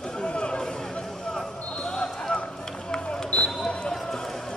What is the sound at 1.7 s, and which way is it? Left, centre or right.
Basketball bounce, centre.